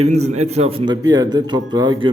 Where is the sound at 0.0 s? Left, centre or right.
Right.